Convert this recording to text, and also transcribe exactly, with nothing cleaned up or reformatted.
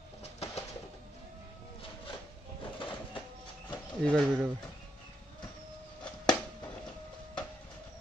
এইবার বেরোবে।